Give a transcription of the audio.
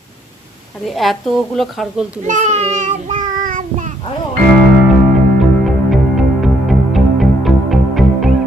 আরে এতগুলো খারকোল তুলেছে।